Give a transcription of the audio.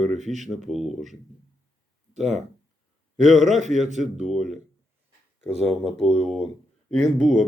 Географічне положення. Так. Географія — це доля, казав Наполеон. І він був.